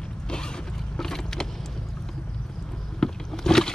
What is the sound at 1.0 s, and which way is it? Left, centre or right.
Vehicle, centre.